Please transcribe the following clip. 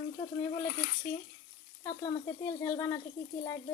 আমি প্রথমে বলে দিচ্ছি কাতলা মাছের তেল ঝাল বানাতে কী কী লাগবে।